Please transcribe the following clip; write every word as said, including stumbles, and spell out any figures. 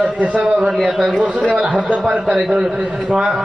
ते सभा भरली. आता वसुदेवाला हद्दपार करायचं किंवा.